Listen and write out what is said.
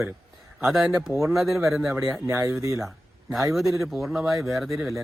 വരും. അതതിന്റെ പൂർണ്ണതയിൽ വരുന്ന എവിടെയാ? ന്യായവിധിയിലാണ്. ന്യായവിധിയിലൊരു പൂർണ്ണമായ വേർതിരിവല്ലേ.